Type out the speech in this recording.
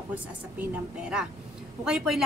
Sa usapin ng pera. Kung kayo po ay